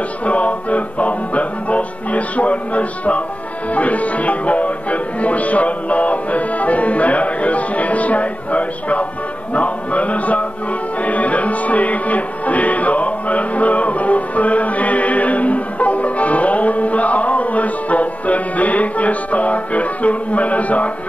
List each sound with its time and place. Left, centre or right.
0.2 s music: left